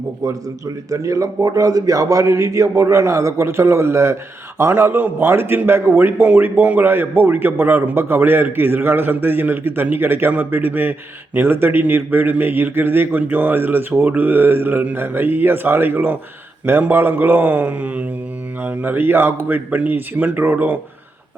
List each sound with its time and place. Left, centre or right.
2.2 s a man's voice: right
4.7 s a man's voice: right